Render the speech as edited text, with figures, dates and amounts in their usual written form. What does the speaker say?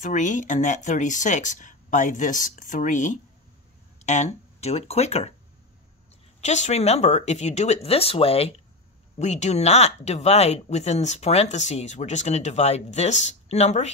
3 and that 36 by this 3 and do it quicker. Just remember, if you do it this way, we do not divide within this parentheses. We're just going to divide this number.